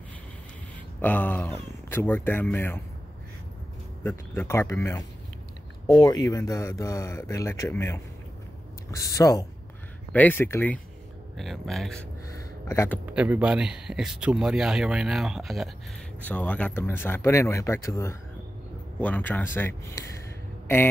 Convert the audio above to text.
To work that mill, the carpet mill, or even the electric mill. So basically, I got Max. I got everybody. It's too muddy out here right now. I got them inside. But anyway, back to what I'm trying to say. And